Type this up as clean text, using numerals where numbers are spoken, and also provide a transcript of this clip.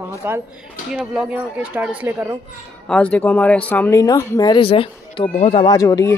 महाकाल। ठीक है ना, ब्लॉग यहाँ के स्टार्ट इसलिए कर रहा हूँ, आज देखो हमारे सामने ही ना मैरिज है तो बहुत आवाज़ हो रही है।